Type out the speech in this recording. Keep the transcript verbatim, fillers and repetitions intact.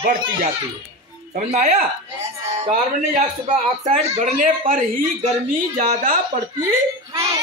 बढ़ती जाती है। समझ में आया? कार्बन डाइऑक्साइड बढ़ने पर ही गर्मी ज्यादा पड़ती है।